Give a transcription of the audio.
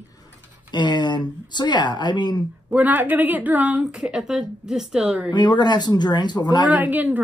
And so, yeah, I mean... We're not going to get drunk at the distillery. I mean, we're going to have some drinks, but we're not getting